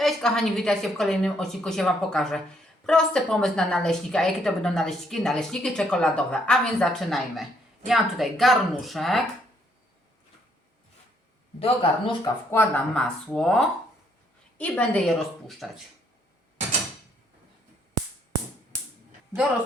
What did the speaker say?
Cześć kochani, witajcie w kolejnym odcinku, się Wam pokażę. Prosty pomysł na naleśniki. A jakie to będą naleśniki? Naleśniki czekoladowe. A więc zaczynajmy. Ja mam tutaj garnuszek. Do garnuszka wkładam masło i będę je rozpuszczać. Do